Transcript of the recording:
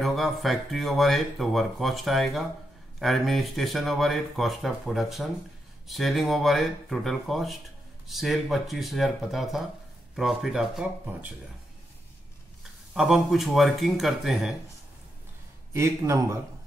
होगा। Factory overhead तो work cost आएगा, administration overhead cost of production, selling overhead total cost, sale 25,000 पता था, प्रॉफिट आपका 5,000। अब हम कुछ वर्किंग करते हैं। एक नंबर।